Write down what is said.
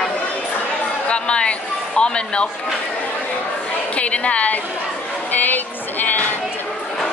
Got my almond milk. Caden had eggs and